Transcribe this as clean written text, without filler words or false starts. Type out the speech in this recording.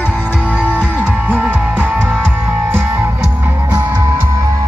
Diriku.